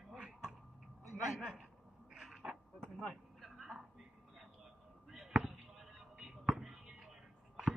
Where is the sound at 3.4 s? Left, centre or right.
Centre.